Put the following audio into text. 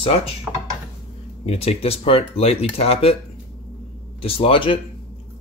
Such. I'm going to take this part, lightly tap it, dislodge it.